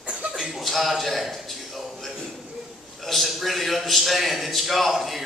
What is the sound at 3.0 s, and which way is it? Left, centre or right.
A man's voice, centre.